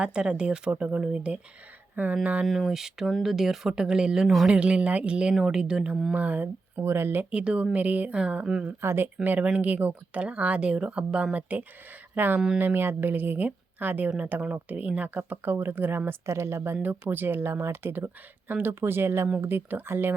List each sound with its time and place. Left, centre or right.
0.0 s speech: centre
2.5 s speech: centre
6.1 s speech: right
6.8 s speech: right
7.3 s speech: right
8.1 s speech: centre
8.8 s speech: right
9.4 s speech: right
17.1 s speech: right
18.7 s speech: right